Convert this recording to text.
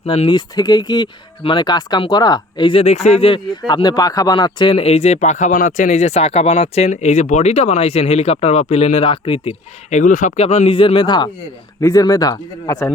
আপনার নিজ থেকেই কি মানে কাজ কাম করা? এই যে দেখছি, এই যে আপনি পাখা বানাচ্ছেন, এই যে পাখা বানাচ্ছেন, এই যে চাকা বানাচ্ছেন, এই যে বডিটা বানাইছেন হেলিকপ্টার বা প্লেনের আকৃতির, এগুলো সব কি আপনার নিজের মেধা? নিজের মেধা। আচ্ছা।